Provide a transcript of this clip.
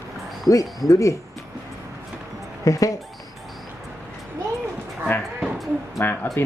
อุ้ยดูดิ อ่ะ มาออสติน